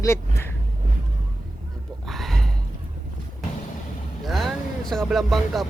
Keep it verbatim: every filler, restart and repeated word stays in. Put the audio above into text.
Saglit. Yan po. Yan, sa kabilang bangka.